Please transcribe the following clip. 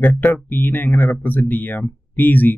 Vector പീനെ എങ്ങനെ represent ചെയ്യാം? P is